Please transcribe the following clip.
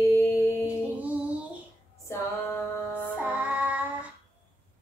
Ri. Sa. Sa.